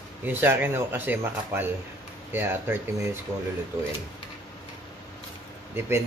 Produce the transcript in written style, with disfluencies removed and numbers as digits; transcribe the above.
Yung sa akin ho kasi makapal, kaya 30 minutes kong lulutuin. Depende.